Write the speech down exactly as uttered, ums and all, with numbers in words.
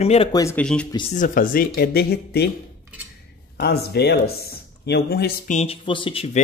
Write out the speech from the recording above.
Primeira coisa que a gente precisa fazer é derreter as velas em algum recipiente que você tiver.